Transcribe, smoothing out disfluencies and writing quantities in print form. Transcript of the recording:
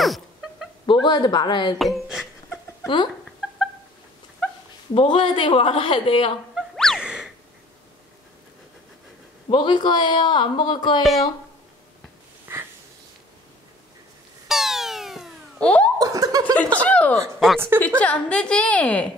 먹어야 돼, 말아야 돼? 응? 먹어야 돼요, 말아야 돼요? 먹을 거예요, 안 먹을 거예요? 어? 대추! 대추 안 되지?